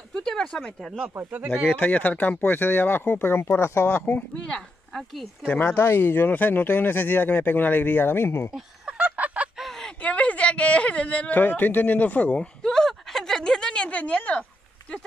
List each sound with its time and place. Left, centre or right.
0.1 s speech: centre
1.7 s speech: left
4.5 s speech: centre
5.5 s speech: left
8.8 s fowl: right
9.6 s a sound: centre
9.9 s speech: left
12.6 s a sound: centre